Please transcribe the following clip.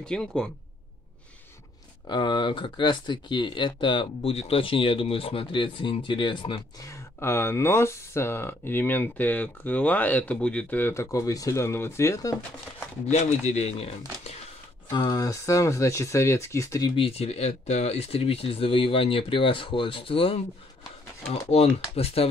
Картинку. Как раз таки это будет очень, я думаю, смотреться интересно. Нос, элементы крыла, это будет такого зеленого цвета для выделения. Сам, значит, советский истребитель, это истребитель завоевания превосходства. Он поставляет.